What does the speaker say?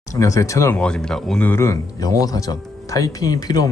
안녕하세요. 채널 모아지입니다. 오늘은 영어 사전 타이핑이 필요.